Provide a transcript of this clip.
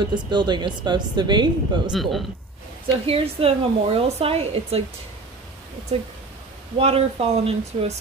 What this building is supposed to be, but it was cool. So here's the memorial site. It's like water falling into a